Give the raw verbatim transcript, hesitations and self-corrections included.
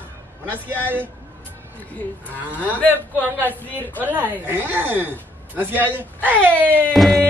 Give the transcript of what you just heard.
Unasikiaje? Ah. Babe, kuanga siri. Walai. Eh. Unasikiaje? Hey.